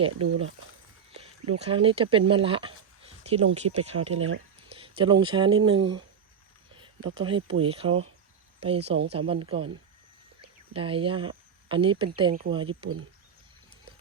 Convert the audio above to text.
กะดูหรอก ดูครั้งนี้จะเป็นมะระ ที่ลงคลิปไปคราวที่แล้ว จะลงช้านิดนึง แล้วก็ให้ปุ๋ยเขาไป2-3 วันก่อน ดายหญ้าอันนี้เป็นแตงกวาญี่ปุ่น